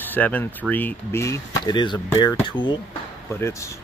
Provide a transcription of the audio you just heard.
73B. It is a bare tool, but it's